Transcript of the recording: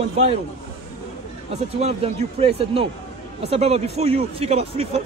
Went viral. I said to one of them, do you pray? He said, no. I said, brother, before you speak about free